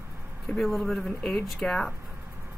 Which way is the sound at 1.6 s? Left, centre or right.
Centre.